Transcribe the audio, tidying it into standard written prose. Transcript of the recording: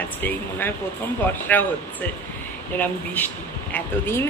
আজকে এই মনে হয় প্রথম বর্ষা হচ্ছে এরম বৃষ্টি, এতদিন।